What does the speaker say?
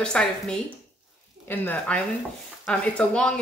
Side of Me in the island. It's a long